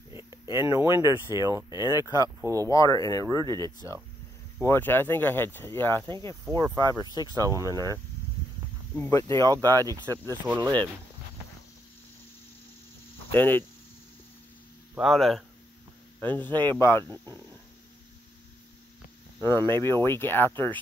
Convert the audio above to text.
in the windowsill in a cup full of water, and it rooted itself. Which I think I had, yeah, I think I had 4 or 5 or 6 of them in there. But they all died except this one lived. And it, about a, I'd say about maybe a week after it